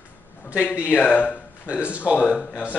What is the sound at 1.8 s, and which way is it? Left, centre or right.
Speech, right.